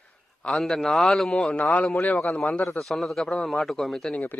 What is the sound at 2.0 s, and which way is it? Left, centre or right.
Speech, left.